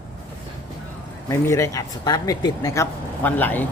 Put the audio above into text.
ไม่มีแรงอัดสตาร์ทไม่ติดนะครับควันไหล